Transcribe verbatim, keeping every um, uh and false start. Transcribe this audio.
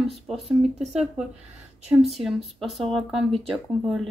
Սպասում մի տեսակ, որ չեմ սիրում սպասողական վիճակում որ։